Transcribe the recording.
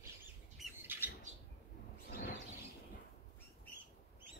(no speech)